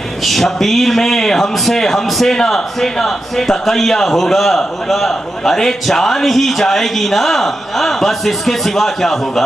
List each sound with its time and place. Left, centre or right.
0.2 s a man's voice: centre